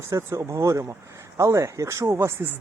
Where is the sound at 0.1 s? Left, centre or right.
Right.